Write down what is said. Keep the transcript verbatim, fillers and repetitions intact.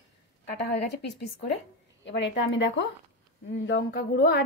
কাটা হয়ে গেছে পিস পিস করে। এবার এটা আমি দেখো লঙ্কা গুঁড়ো আর